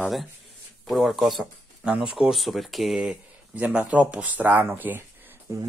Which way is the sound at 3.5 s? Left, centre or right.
Centre.